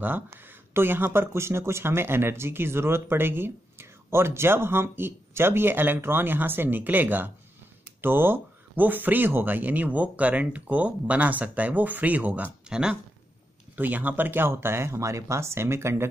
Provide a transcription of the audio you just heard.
तो यहाँ पर कुछ न कुछ हमें एनर्जी की ज़रूरत पड़ेगी, और जब ये इलेक्ट्रॉन यहाँ से निकलेगा तो वो फ्री होगा, यानी वो करंट को बना सकता है, वो फ्री होगा, है ना। तो यहाँ पर क्या होता है, हमारे पास सेमीकंडक्टर।